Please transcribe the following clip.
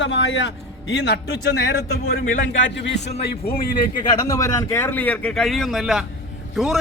ഈ നട്ടുച്ച നേരത്ത് പോലും ഇളം കാറ്റ് വീശുന്ന ഈ ഭൂമിയിലേക്ക് കടന്നു വരാൻ കേരളീയർക്ക് കഴിയുന്നില്ല.